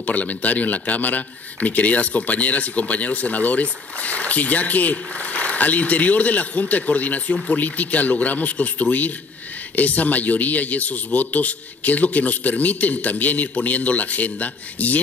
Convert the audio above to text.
Parlamentario en la Cámara, mis queridas compañeras y compañeros senadores, que ya que al interior de la Junta de Coordinación Política logramos construir esa mayoría y esos votos, que es lo que nos permiten también ir poniendo la agenda y